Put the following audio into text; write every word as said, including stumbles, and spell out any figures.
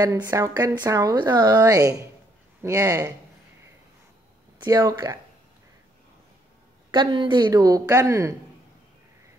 Gần sáu cân sáu rồi. Nghe. Chiều cả cân thì đủ cân.